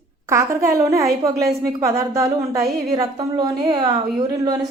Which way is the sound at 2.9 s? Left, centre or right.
Right.